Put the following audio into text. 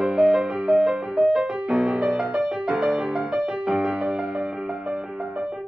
(no speech)